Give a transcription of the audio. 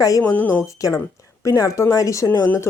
കൈയും ഒന്ന് നോക്കിക്കണം. പിന്നെ അർദ്ധനാരീശ്വരനെ ഒന്ന്.